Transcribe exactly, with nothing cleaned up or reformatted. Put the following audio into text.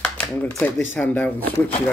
I'm going to take this hand out and switch it.